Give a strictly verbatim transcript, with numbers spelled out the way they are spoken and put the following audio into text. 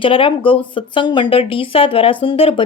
જલારામ ગૌ સત્સંગ મંડળ ડીસા દ્વારા સુંદર.